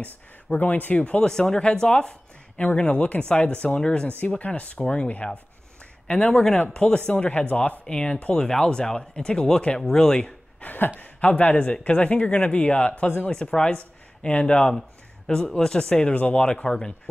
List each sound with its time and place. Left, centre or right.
0.0 s speech: left
1.2 s speech: centre
8.4 s speech: centre
9.8 s speech: centre
10.6 s a sound: left
11.0 s speech: left
14.7 s speech: centre
16.4 s speech: centre